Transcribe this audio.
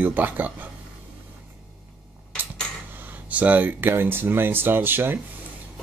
Your backup. So go into the main star of the show.